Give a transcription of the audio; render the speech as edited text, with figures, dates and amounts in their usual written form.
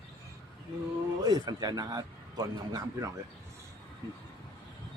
โอ้ย คันแทนาตอนงามๆ พี่น้องเอ้ย